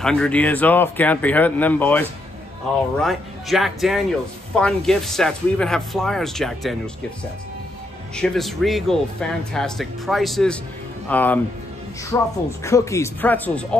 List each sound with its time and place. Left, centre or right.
0.0 s speech: centre
8.2 s speech: centre